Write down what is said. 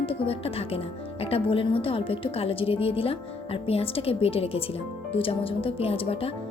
কিন্তু খুব একটা থাকে না। একটা বোলের মধ্যে অল্প একটু কালো জিরে দিয়ে দিলাম আর পেঁয়াজটাকে বেটে রেখেছিলাম, 2 চামচ মতো পেঁয়াজ বাটা।